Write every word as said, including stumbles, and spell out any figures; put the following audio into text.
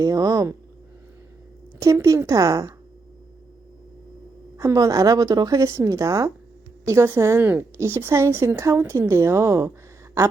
캠핑카 한번 알아보도록 하겠습니다. 이것은 이십사 인승 카운티인데요.